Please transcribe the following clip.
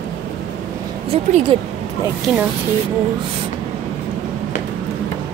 These are pretty good, like, you know, tables.